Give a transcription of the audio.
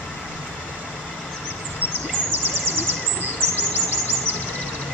(no speech)